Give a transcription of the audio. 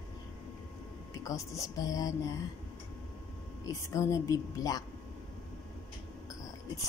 Because this banana is gonna be black. It's